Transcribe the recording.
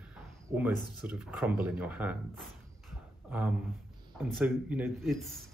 almost sort of crumble in your hands. And so, you know, it's